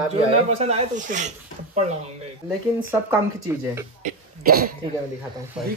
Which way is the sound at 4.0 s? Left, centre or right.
Right.